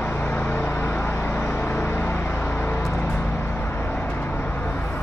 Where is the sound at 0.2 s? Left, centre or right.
Left.